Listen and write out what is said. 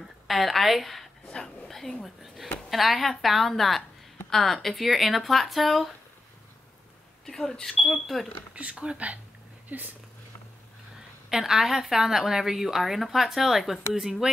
And I stop playing with this. And I have found that if you're in a plateau, Dakota, just go to bed. Just go to bed. Just. And I have found that whenever you are in a plateau, like with losing weight,